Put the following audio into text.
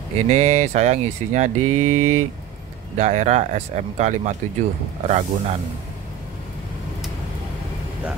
Ini saya ngisinya di daerah SMK 57 Ragunan. Ya,